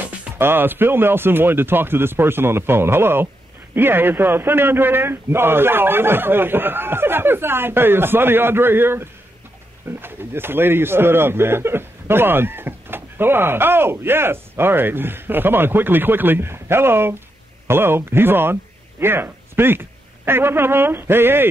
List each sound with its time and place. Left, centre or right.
0.4 s speech: right